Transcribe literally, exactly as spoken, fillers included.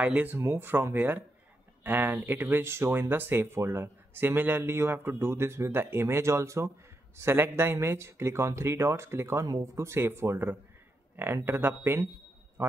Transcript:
File is moved from here and it will show in the save folder. Similarly, you have to do this with the image also. Select the image, click on three dots, click on move to save folder, enter the pin.